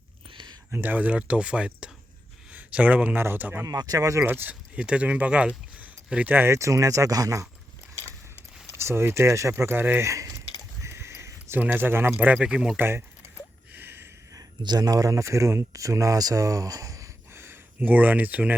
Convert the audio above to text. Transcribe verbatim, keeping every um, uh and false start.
आणि त्या बाजूला तोफा आहेत. सगळं बघणार आहोत आपण. मागच्या बाजूलाच इथे तुम्ही बघाल तर इथे आहे चुन्याचा घाणा. सो इथे अशा प्रकारे चुन्याचा घाणा बऱ्यापैकी मोठा आहे. जनावरांना फिरून चुना असं गुळ आणि चुन्या.